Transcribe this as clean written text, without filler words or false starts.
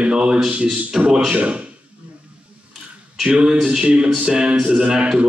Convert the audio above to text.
Acknowledged is torture. Julian's achievement stands as an act of